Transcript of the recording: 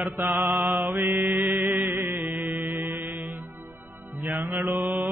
കർത്താവേ, ഞങ്ങളോ.